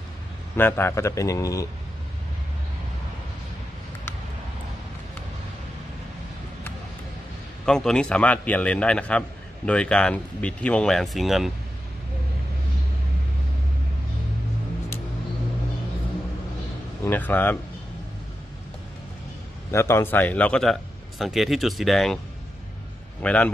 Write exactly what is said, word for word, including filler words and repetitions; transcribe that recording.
หน้าตาก็จะเป็นอย่างนี้ กล้องตัวนี้สามารถเปลี่ยนเลนส์ได้นะครับโดยการบิดที่วงแหวนสีเงิน นี่นะครับ แล้วตอนใส่เราก็จะสังเกตที่จุดสีแดง ไว้ด้าน